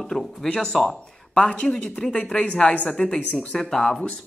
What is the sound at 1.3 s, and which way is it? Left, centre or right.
Speech, centre.